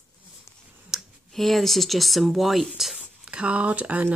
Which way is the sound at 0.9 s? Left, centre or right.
Centre.